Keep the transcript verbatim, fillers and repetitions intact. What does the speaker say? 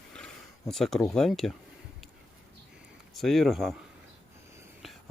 Оце кругленьке, це ірга.